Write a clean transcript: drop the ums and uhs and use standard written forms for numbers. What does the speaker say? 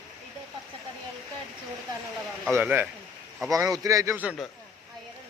ഇത് പച്ചക്കറികൾക്ക് അടിച്ചു കൊടുക്കാനുള്ളതാണ്. അതല്ലേ? അപ്പോൾ അങ്ങനെ ഒത്തിരി ഐറ്റംസ് ഉണ്ട്. അയറുണ്ട്.